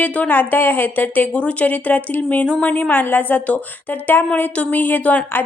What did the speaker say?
दोन अध्याय आहेत तर ते गुरुचरित्रातील मेनुमणी मानला जातो. तर त्यामुळे तुम्ही हे दोन.